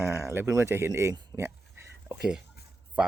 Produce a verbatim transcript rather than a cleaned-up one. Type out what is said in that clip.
อ่าแล้วเพื่อนๆจะเห็นเองเนี่ย โอเค